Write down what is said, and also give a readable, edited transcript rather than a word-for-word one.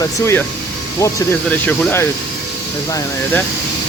Працює. Хлопці десь, до речі, гуляють. Не знаю навіть де.